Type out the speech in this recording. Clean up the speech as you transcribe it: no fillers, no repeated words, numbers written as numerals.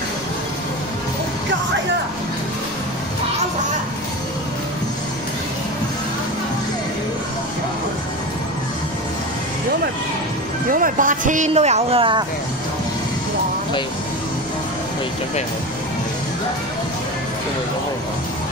街啊！飽晒！如果咪8000都有㗎啦。未準備好，佢未準備好。